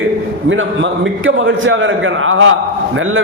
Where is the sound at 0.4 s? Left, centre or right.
Right.